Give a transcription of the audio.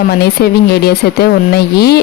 Money saving ideas అయితే ఉన్నాయి.